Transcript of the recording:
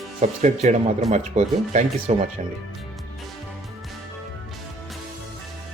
Subscribe చేయడం మాత్రం మర్చిపోవద్దు. Thank you so much అండి.